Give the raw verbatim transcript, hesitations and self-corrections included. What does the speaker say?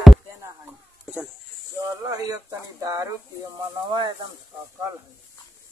आते ना है। चल। चल ही अब तनी दारू पिए, मनवा एकदम थकल है।